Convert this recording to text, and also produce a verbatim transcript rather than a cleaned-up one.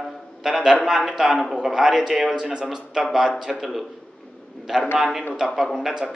తన ధర్మాన్ని తాను, ఒక భార్య చేయవలసిన సమస్త బాధ్యతలు, ధర్మాన్ని నువ్వు తప్పకుండా చక్కగా.